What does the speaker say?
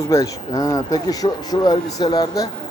5. Ha, peki şu elbiselerde?